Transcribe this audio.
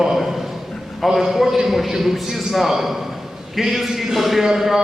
Але хочемо, щоб всі знали, Київський патріархат.